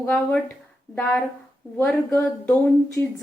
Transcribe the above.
फुगावटदार वर्ग 2ची.